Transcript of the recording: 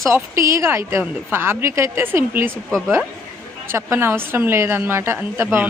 సాఫ్టీగా అయితే ఉంది. ఫ్యాబ్రిక్ అయితే సింప్లీ సూపర్, చెప్పని అవసరం లేదనమాట, అంత బాగుంది.